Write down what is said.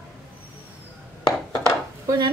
Punya.